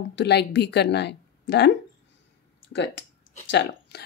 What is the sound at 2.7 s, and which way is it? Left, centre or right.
Speech, left.